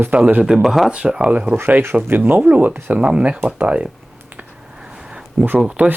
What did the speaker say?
Стали жити багатше, але грошей, щоб відновлюватися, нам не вистачає. Тому що хтось